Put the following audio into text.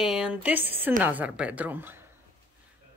And this is another bedroom.